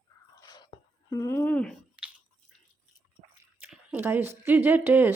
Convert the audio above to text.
Guys কি যে test.